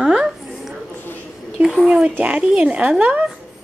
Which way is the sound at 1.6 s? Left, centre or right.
Centre.